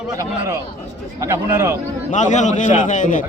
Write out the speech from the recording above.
পাকা 15, পাকা 15। মাছ গেল।